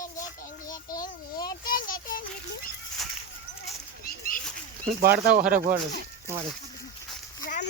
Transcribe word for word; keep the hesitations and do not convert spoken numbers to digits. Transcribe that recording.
થોડીક પાડતા હો હરખ તમારે.